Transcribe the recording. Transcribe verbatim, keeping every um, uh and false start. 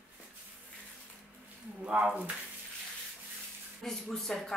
Wow! Disgusta il